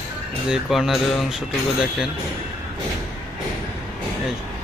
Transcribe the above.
যে কর্নারের অংশটুকু দেখেন, এই।